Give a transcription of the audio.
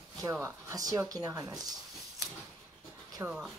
今日は箸置きの話。今日は。